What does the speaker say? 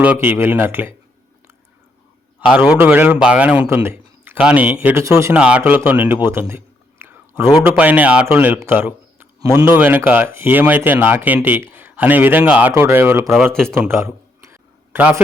లోకి వెళ్ళినట్లే. ఆ రోడ్డు వెడల్పు బాగానే ఉంటుంది. కానీ ఎటు చూసినా ఆటోలతో నిండిపోతుంది. రోడ్డు పైనే ఆటోలు నిలుపుతారు. ముందు వెనుక ఏమైతే నాకేంటి అనే విధంగా ఆటో డ్రైవర్లు ప్రవర్తిస్తుంటారు. ట్రాఫిక్.